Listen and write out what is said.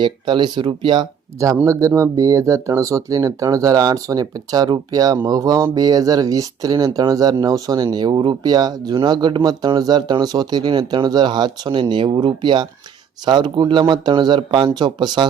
41 રૂપિયા, જામનગરમાં 2300થી લઈને 3850 રૂપિયા, મહુવામાં 2020થી લઈને 3990 રૂપિયા, જૂનાગઢમાં 3300થી લઈને 3790 રૂપિયા, સાવરકુંડલામાં 3550.